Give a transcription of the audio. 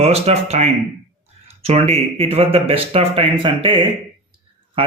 Worst of time. చూడండి, it was the best of times అంటే.